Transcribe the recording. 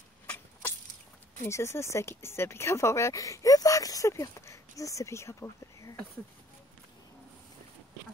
There's just a sippy cup over there. You blocked the sippy cup. There's a sippy cup over there.